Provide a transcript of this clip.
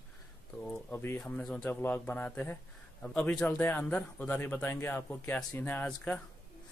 तो अभी हमने सोचा व्लॉग बनाते हैं। अब अभी चलते हैं अंदर, उधर ही बताएंगे आपको क्या सीन है आज का।